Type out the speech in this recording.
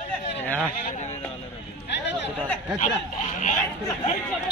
Yeah.